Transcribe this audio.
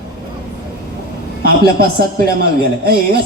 आपल्या 5-7 पिढ्या मागे गेल्या. ए.